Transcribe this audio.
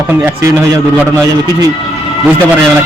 কখন অ্যাক্সিডেন্ট হয়ে যাবে, দুর্ঘটনা হয়ে যাবে, কিছুই বুঝতে পারা যাবে না।